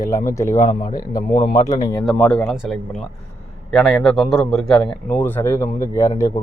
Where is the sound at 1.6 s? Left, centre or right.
Centre.